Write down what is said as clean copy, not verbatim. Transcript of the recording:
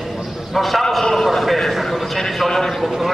Non siamo solo Corapere, ma quando c'è bisogno.